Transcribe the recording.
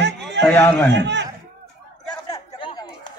तैयार रहें।